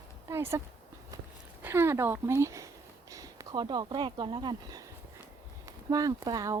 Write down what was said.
ได้สัก 5 ดอกไหม ขอดอกแรกก่อนแล้วกัน ว่างเปล่า